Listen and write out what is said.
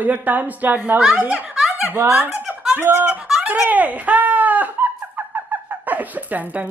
Your time start now. Ready? 1 2 3.